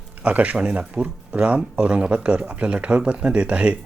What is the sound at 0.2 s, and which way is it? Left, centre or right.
Speech, right.